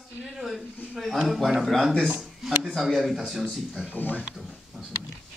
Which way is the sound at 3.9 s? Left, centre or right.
Left.